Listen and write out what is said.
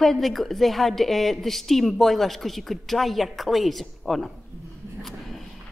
When they had the steam boilers, because you could dry your clays on them.